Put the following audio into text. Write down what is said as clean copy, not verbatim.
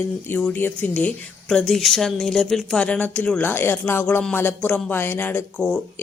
യുഡിഎഫിന്റെ പ്രതീക്ഷ നിലവിൽ ഭരണത്തിലുള്ള എറണാകുളം, മലപ്പുറം, വയനാട്.